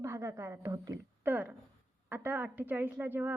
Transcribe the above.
भागाकारात होतील. तर आता 48ला जेव्हा